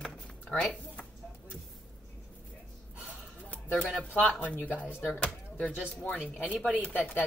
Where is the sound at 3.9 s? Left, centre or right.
Centre.